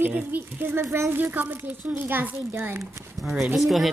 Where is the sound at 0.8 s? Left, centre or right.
Right.